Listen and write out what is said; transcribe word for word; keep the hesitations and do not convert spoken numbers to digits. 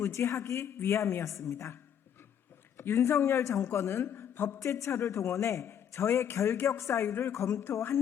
무지하기 위함이었습니다. 윤석열 정권은 법제처를 동원해 저의 결격 사유를 검토한.